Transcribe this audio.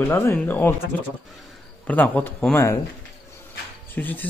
Qo'yiladi, endi 6 birdan qotib qolmaydi. Shuning uchun.